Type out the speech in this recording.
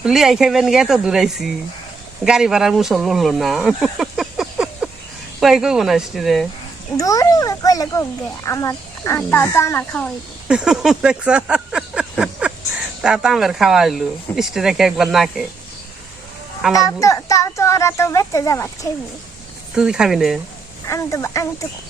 লিয়াই খাইবেন গে, এত দূরাইছি, গাড়ি ভাড়ার মুসল হলো না, কই কইব না রে। দূর কইলে কবে আমার তাও তো আমার খাওয়াই। দেখছ, তা তো আমার খাওয়াইলো, ইষ্টি রেখে একবার না খেয়ে আমার। তাও তো ওরা তো বেঁচে যাবার খেবি। তুই খাবি না? আমি তো।